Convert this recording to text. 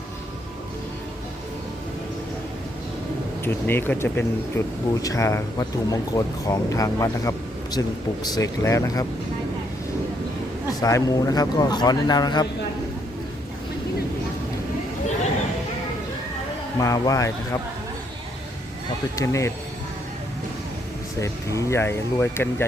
จุดนี้ก็จะเป็นจุดบูชาวัตถุมงคลของทางวัดนะครับ ซึ่งปลุกเสกแล้วนะครับ สายมูนะครับก็ขอแนะนำนะครับ มาไหว้นะครับ พระพิฆเนศ เศรษฐีใหญ่รวยกันใหญ่